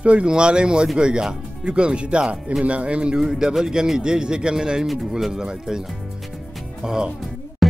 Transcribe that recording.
To, iri ga ŋwaaray mo Irkoy ga, Irkoy ma si ta, i ma naŋ, i ma du dabari kaŋ i te iri se kaŋ ga naŋ iri ma du fulanzamay kayna. Oho.